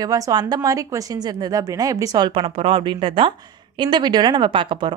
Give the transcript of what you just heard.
ஓகேவா? ஸோ அந்த மாதிரி கொஸ்டின்ஸ் இருந்தது அப்படின்னா எப்படி சால்வ் பண்ண போகிறோம் அப்படின்றது தான் இந்த வீடியோவில் நம்ம பார்க்க போகிறோம்.